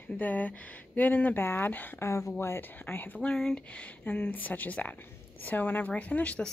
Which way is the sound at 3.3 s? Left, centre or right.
Centre.